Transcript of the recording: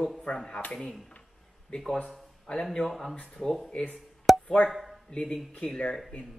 From happening. Because alam nyo, ang stroke is fourth leading killer in